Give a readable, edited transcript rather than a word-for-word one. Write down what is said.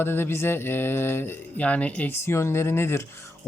Bize yani eksi yönleri nedir?